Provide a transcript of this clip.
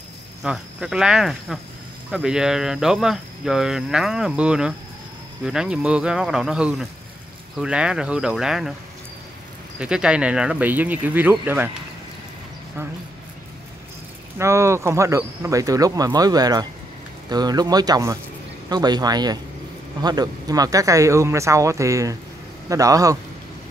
Rồi cái lá này nó bị đốm á, rồi nắng rồi mưa nữa, vừa nắng vừa mưa cái bắt đầu nó hư nè, hư lá rồi hư đầu lá nữa. Thì cái cây này là nó bị giống như kiểu virus đấy bạn, nó không hết được, nó bị từ lúc mà mới về rồi, từ lúc mới trồng rồi nó bị hoài vậy, không hết được. Nhưng mà các cây ươm ra sau thì nó đỡ hơn.